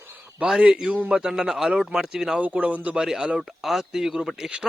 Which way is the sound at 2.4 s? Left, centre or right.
Right.